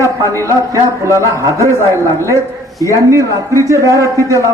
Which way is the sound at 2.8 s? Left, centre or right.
Right.